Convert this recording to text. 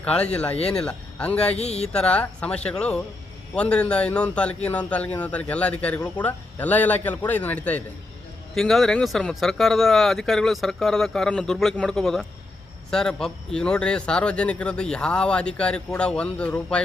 ಕಾಳಜಿ ಇಲ್ಲ, ಏನಿಲ್ಲ. ಹಂಗಾಗಿ ಈ ಥರ ಸಮಸ್ಯೆಗಳು ಒಂದರಿಂದ ಇನ್ನೊಂದು ತಾಲೂಕಿಗೆ, ಇನ್ನೊಂದು ತಾಲೂಕಿಗೆ, ಇನ್ನೊಂದು ತಾಲೂಕು, ಎಲ್ಲ ಅಧಿಕಾರಿಗಳು ಕೂಡ, ಎಲ್ಲ ಇಲಾಖೆಯಲ್ಲೂ ಕೂಡ ಇದು ನಡೀತಾ ಇದೆ. ಹಿಂಗಾದ್ರೆ ಹೆಂಗೆ ಸರ್? ಮತ್ತು ಸರ್ಕಾರದ ಅಧಿಕಾರಿಗಳು ಸರ್ಕಾರದ ಕಾರನ್ನು ದುರ್ಬಳಕೆ ಮಾಡ್ಕೋಬೋದಾ? ಸರ್, ಈಗ ನೋಡ್ರಿ, ಸಾರ್ವಜನಿಕರದ್ದು ಯಾವ ಅಧಿಕಾರಿ ಕೂಡ 1 ರೂಪಾಯಿ.